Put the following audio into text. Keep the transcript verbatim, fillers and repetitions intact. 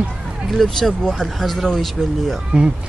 قلبتها بواحد الحجرة ويتبان ليا.